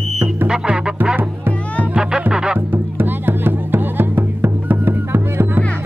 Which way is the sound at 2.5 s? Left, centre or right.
Right.